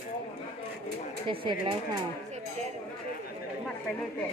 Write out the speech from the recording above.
จะเสร็จแล้วค่ะ มัดไปเลยตัว